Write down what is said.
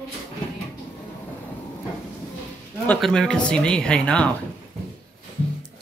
Look, got a mirror can see me. Hey now.